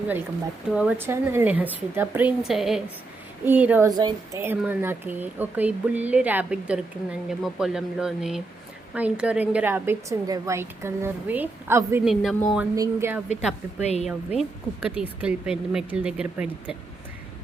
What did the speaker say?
Welcome back to our channel Nehaswitha princess. ఈరోజు అయితే మనకి ఒక బుల్లి ర్యాబిట్ దొరికిందండి మా పొలంలోనే. మా ఇంట్లో రెండు ర్యాబిట్స్ ఉండే వైట్ కలర్వి. అవి నిన్న మార్నింగ్ అవి తప్పిపోయాయి. అవి కుక్క తీసుకెళ్ళిపోయింది మెట్ల దగ్గర పెడితే.